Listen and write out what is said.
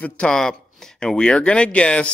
The top, and we are going to guess.